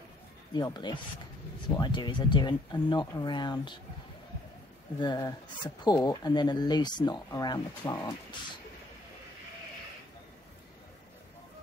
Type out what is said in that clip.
the obelisk. So what I do is I do a knot around the support and then a loose knot around the plant.